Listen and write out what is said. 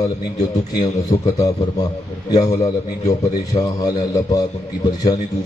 आलमीन जो दुखी हैं उन्हें सुख अता फरमा। या आलमीन जो परेशान हाल है अल्लाह पाक उनकी परेशानी दूर।